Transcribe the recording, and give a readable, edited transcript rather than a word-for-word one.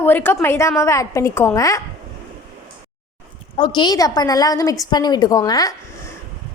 1 cup மைதா மாவை add பண்ணிக்கோங்க. Okay, இதை அப்போ நல்லா வந்து மிக்ஸ் பண்ணி விட்டுக்கோங்க.